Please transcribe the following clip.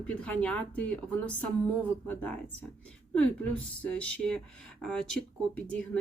Підганяти, воно само викладається. Ну і плюс ще чітко підігнані.